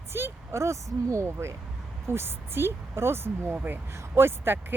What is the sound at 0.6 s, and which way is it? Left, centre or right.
Speech, right.